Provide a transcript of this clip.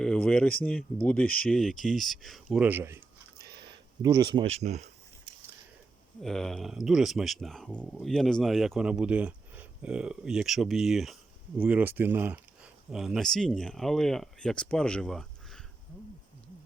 Вересні буде ще якийсь урожай. Дуже смачна. Дуже смачна. Я не знаю, як вона буде, якщо б її вирости на насіння, але як спаржева.